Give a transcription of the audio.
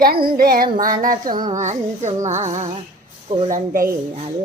கன்று மனசும் அஞ்சுமா, குழந்தை.